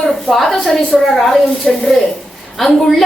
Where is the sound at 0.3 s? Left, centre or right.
Centre.